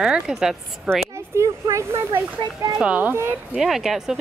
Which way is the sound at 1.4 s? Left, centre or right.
Right.